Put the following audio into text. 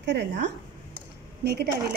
කරලා මේකට ඇවිල්ලා.